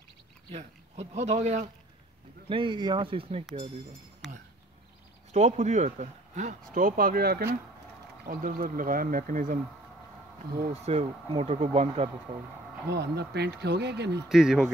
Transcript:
या खुद खुद हो गया। नहीं, यहाँ से इसने किया अभी तो। स्टॉप खुद ही होता है। हाँ? स्टॉप आगे आके ना उधर उधर लगाया मैकेनिज्म, वो उससे मोटर को बंद कर देता है। वो अंदर पेंट हो गया कि नहीं? जी जी, हो गया।